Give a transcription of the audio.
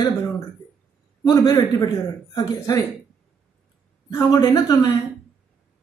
Balloon இருக்குது. 3 பேர் வெற்றி பெற்றவர்கள். ஓகே, சரி. நான் உங்கள்கிட்ட என்ன சொன்னேன்?